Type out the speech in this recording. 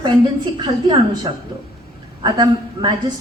Pendency खालती आणू शकतो. आता.